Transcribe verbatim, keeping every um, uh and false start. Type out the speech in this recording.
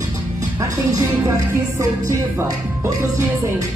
Há quem diga que sou diva, outros dizem.